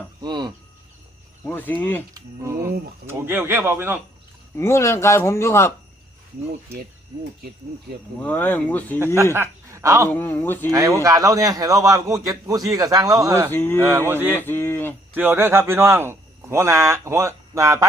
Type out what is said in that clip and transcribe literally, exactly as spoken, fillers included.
อืม งูสี โอเคโอเคบอกพี่น้อง งูเล่นกายผมอยู่ครับ งูเจ็ดงูเจ็ดงูเจ็ด เฮ้ยงูสี เอา งูสี ให้โอกาสเราเนี่ยให้เราว่างูเจ็ดงูสีกับสร้างเราเออ งูสี เอองูสี สี เสือเด้อครับพี่น้อง หัวหน้าหัวหน้าไป